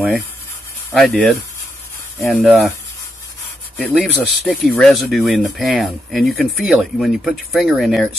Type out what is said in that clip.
I did. And it leaves a sticky residue in the pan, and you can feel it. When you put your finger in there, it